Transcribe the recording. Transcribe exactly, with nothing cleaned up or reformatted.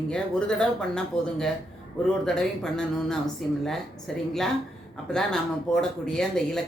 ஒரு தடவை பண்ணால் போதுங்க, ஒரு ஒரு தடவையும் பண்ணணும்னு அவசியம் இல்லை, சரிங்களா? அப்போ தான் நாம் போடக்கூடிய அந்த இலக்கு.